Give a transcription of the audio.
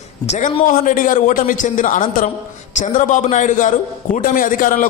జగన్మోహన్ రెడ్డి గారు ఓటమి చెందిన అనంతరం చంద్రబాబు నాయుడు గారు కూటమి అధికారంలో.